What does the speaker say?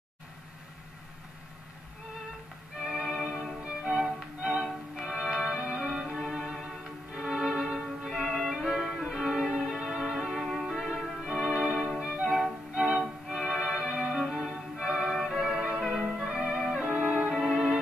(no speech)